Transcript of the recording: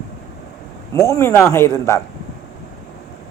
மூமினாக இருந்தால்.